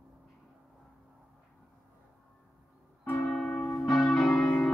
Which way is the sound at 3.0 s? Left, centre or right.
Left.